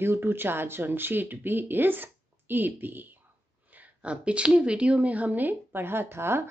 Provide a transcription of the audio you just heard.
Due to charge on sheet B is EB. पिछली video में हमने पढ़ा था।